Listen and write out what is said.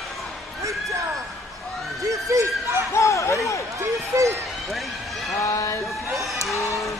Great job. To your feet. No, ready? To your feet. Ready? 5, 4.